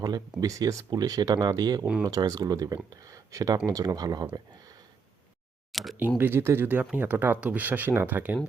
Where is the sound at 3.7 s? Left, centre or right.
Right.